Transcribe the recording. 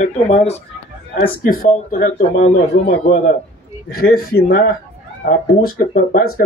Retomadas. As que faltam retomar, nós vamos agora refinar a busca, basicamente.